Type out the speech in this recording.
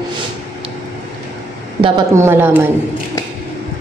Dapat mong malaman.